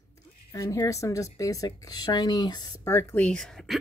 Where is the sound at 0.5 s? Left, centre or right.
Centre.